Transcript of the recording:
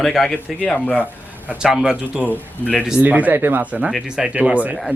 অনেক আগে থেকে আমরা চামড়া জুতো ladies ladies item আছে না? লেডিস আইটেম আছে।